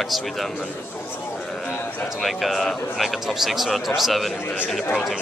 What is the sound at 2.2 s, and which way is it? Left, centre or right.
Speech, centre.